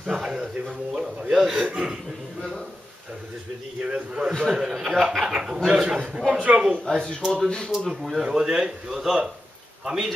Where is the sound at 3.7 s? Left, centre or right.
Right.